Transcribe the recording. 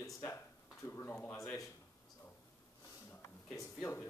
Step to renormalization. So, in the case of field theory,